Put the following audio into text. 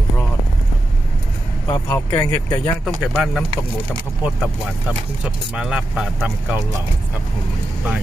รอดครับ ปลาเผาแกงเห็ดไก่ย่างต้มไก่บ้านน้ำตกหมูตำข้าวโพดตับหวานตำกุ้งสดปูม้าลาบป่าตำเกาเหลาครับผมป้าย